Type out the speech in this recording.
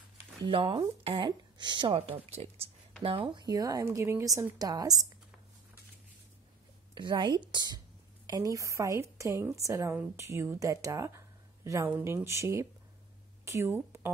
Long and short objects. Now here I am giving you some task. Write any 5 things around you that are round in shape, cube.